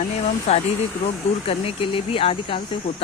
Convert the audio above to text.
एवं शारीरिक रोग दूर करने के लिए भी आदिकाल से होता।